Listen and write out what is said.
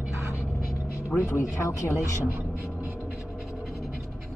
Route recalculation.